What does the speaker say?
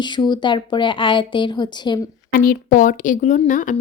Tissue, তারপরে আয়াতের হচ্ছে পানির পট, এগুলো না আমি।